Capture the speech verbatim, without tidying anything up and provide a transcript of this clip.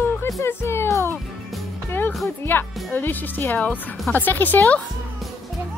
Goed zo, Sil. Heel goed. Ja, Lucius die huilt. Wat zeg je, Sil?